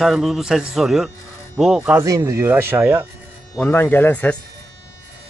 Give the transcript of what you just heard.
Bu sesi soruyor. Bu gazı indiriyor aşağıya. Ondan gelen ses.